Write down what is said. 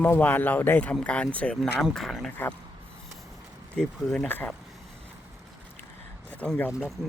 เมื่อวานเราได้ทำการเสริมน้ำขังนะครับ ที่พื้นนะครับ แต่ต้องยอมรับ